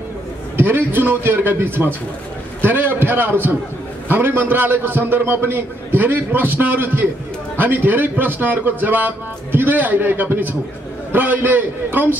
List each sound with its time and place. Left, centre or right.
0.6 s a man's voice: right